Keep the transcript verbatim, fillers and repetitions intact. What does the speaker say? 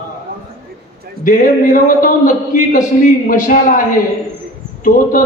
देह मिरवतो नक्की कसली मशाल आहे तो तर.